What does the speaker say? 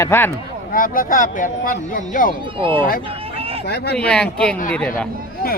8,000 ครับ ราคา 8,000 ย่อมเยา โอ้ สายพันธุ์ คือย่างเก่งดีเถอะล่ะ